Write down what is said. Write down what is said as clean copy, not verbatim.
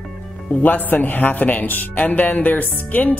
less than half an inch. And then their skin